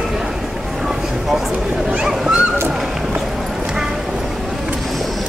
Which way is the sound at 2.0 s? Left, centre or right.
Centre.